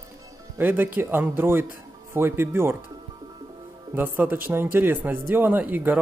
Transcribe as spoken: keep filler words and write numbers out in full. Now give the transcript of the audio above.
Эдакий Android Flappy Bird. Достаточно интересно сделано и гораздо.